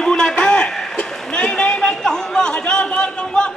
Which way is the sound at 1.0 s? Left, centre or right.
Centre.